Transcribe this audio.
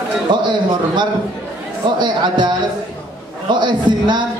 Oo ee horumar, oo ee cadaalad, oo ee sinaan.